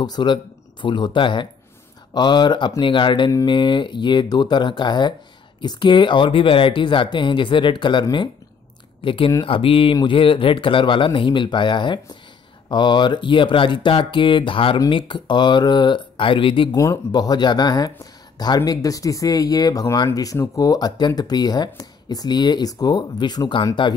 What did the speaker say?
खूबसूरत फूल होता है। और अपने गार्डन में ये दो तरह का है, इसके और भी वैरायटीज़ आते हैं जैसे रेड कलर में, लेकिन अभी मुझे रेड कलर वाला नहीं मिल पाया है। और ये अपराजिता के धार्मिक और आयुर्वेदिक गुण बहुत ज़्यादा हैं। धार्मिक दृष्टि से ये भगवान विष्णु को अत्यंत प्रिय है, इसलिए इसको विष्णुकांता भी।